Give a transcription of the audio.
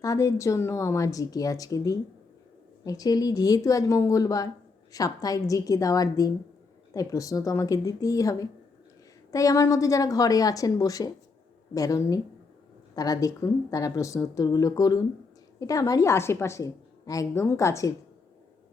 তাদের জন্য আমার জিকে আজকে দিই। অ্যাকচুয়ালি যেহেতু আজ মঙ্গলবার, সাপ্তাহিক জিকে দেওয়ার দিন, তাই প্রশ্ন তো আমাকে দিতেই হবে। তাই আমার মধ্যে যারা ঘরে আছেন বসে বেরোননি, তারা দেখুন, তারা প্রশ্ন উত্তরগুলো করুন। এটা আমারই আশেপাশে, একদম কাছের।